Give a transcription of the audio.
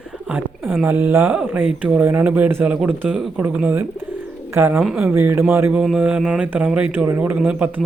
നല്ല റേറ്റ് കുറവിനാണ് ബേഡ്സുകളെ കൊടുക്കുന്നത്. കാരണം വീട് മാറി പോകുന്നത് കാരണമാണ് ഇത്രയും റേറ്റ് കുറവിന് കൊടുക്കുന്നത്. 10.